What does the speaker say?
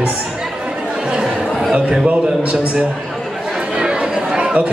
Okay, well done, Shamsia. Okay.